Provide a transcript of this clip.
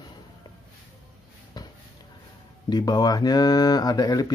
Di bawahnya ada elip.